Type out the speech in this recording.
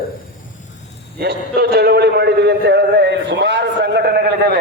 ಎಷ್ಟು ಚಳವಳಿ ಮಾಡಿದ್ವಿ ಅಂತ ಹೇಳಿದ್ರೆ, ಇಲ್ಲಿ ಸುಮಾರು ಸಂಘಟನೆಗಳಿದ್ದಾವೆ.